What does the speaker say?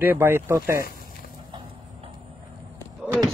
By Tote.